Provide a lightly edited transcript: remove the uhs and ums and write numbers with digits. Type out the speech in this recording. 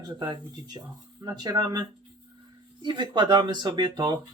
Także tak jak widzicie, o, nacieramy i wykładamy sobie to.